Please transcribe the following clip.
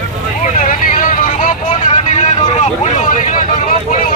பூண்டு 2 கிலோ 100 ரூபாய், பூண்டு 2 கிலோ 100 ரூபாய், புளி 1 கிலோ 100 ரூபாய், புளி.